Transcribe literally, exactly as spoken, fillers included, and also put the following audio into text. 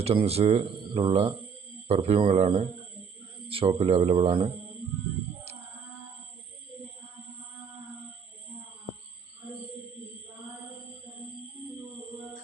ഐറ്റംസിലുള്ള പെർഫ്യൂമുകളാണ് ഷോപ്പിൽ അവൈലബിൾ ആണ്.